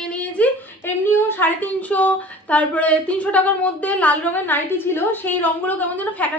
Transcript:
নিয়েছি। এমনিও 350, তারপরে 300 টাকার মধ্যে লাল রঙের নাইটি ছিল, সেই রঙগুলো কেমন যেন ফ্যাকা।